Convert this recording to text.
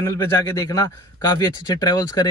Channel पे जाके देखना, काफ़ी अच्छे अच्छे ट्रेवल्स करे।